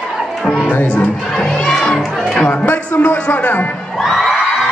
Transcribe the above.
Amazing. Right, make some noise right now.